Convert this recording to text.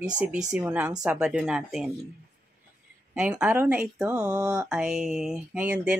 Busy-busy muna ang Sabado natin. Ngayong araw na ito ay ngayon din.